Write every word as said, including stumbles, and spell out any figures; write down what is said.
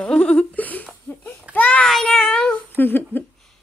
Bye now.